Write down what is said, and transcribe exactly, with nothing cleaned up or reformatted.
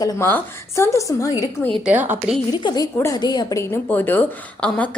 சந்தோஷமா இருக்குமேட்டு அப்படி இருக்கவே கூடாதே அப்படின்னு போது ஆமா.